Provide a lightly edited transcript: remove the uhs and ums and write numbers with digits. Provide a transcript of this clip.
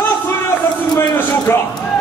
あ、それでは早速参りましょうか。